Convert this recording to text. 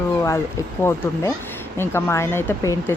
ఎక్కువ అవుతుండే. ఇంకా మా ఆయన అయితే పెయింట్.